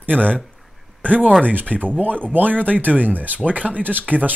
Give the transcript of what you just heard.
You know, who are these people? Why are they doing this? Why can't they just give us